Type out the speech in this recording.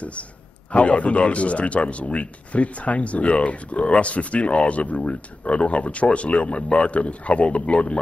How often I do dialysis 3 times a week. 3 times a week? Yeah, that's 15 hours every week. I don't have a choice. I lay on my back and have all the blood in my